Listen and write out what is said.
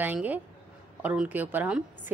लगाएंगे और उनके ऊपर हम।